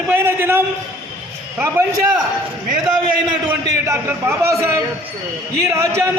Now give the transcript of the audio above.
చనిపోయిన దినం ప్రపంచ మేధావి అయినటువంటి డాక్టర్ బాబాసాహెబ్ ఈ రాజ్యాంగ.